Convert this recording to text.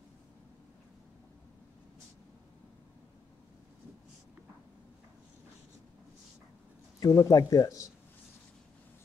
It would look like this.